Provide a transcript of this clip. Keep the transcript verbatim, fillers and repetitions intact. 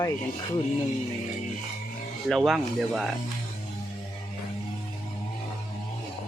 ยังคืนหนึ่งนี่ ระวังแบบว่า